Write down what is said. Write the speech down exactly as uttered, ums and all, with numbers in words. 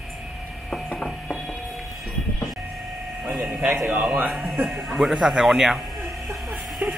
Nó nhìn khác Sài Gòn quá. Bữa nó xa Sài Gòn nha.